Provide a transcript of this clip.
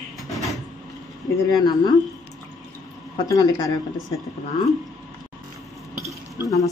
இதுலேயே நம்ம கொத்தமல்லி கருவேப்பிலை சேர்த்துக்கலாம். நம்ம.